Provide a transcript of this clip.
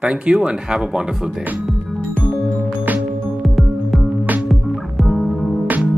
Thank you and have a wonderful day.